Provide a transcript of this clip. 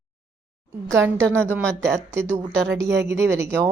ಗಂಡನದು ಮತ್ತು ಅತ್ತೆದು ಊಟ ರೆಡಿಯಾಗಿದೆ ಇವರಿಗೆ.